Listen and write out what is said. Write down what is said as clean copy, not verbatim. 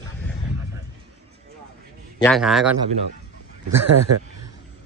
ย่างหาก่อนครับพี่น้อง